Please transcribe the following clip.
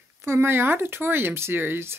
For my auditorium series,